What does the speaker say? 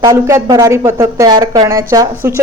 तालुक्यात भरारी पथक तयार करण्याच्या सूचना.